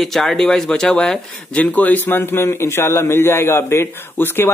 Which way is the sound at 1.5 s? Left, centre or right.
Left.